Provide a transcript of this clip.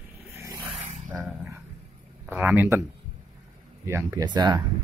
Raminten yang biasa